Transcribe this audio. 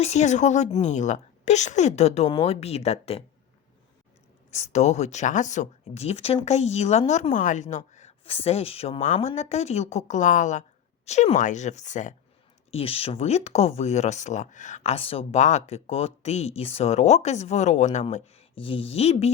Ось я зголодніла, пішли додому обідати. З того часу дівчинка їла нормально все, що мама на тарілку клала, чи майже все. І швидко виросла, а собаки, коти і сороки з воронами її.